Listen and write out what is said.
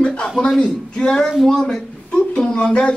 Mais ah, mon ami, tu es un noir, mais tout ton langage.